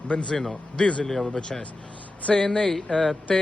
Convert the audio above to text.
Бензину, дизелю, я вибачаюсь. Це Enei.